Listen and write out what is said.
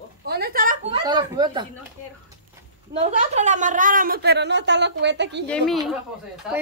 ¿Dónde está la cubeta? Está la cubeta. Si no quiero. Nosotros la amarráramos, pero no está la cubeta aquí. Jamie.